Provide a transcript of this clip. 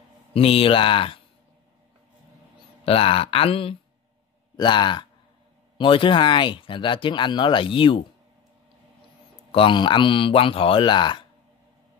Nì là anh, là ngôi thứ hai, thành ra tiếng Anh nó là you. Còn âm Quan Thoại là.